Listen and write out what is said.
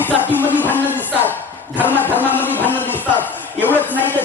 जातीमध्ये भांडणं दिसतात, धर्माधर्मामध्ये भांडणं दिसतात. एवढंच नाही तर.